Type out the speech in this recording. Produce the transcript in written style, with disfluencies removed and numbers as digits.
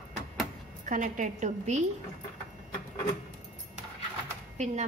Connected to B. Pin.